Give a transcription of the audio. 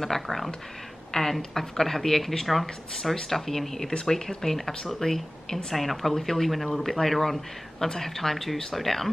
The background, and I've got to have the air conditioner on because it's so stuffy in here. This week has been absolutely insane. I'll probably fill you in a little bit later on once I have time to slow down.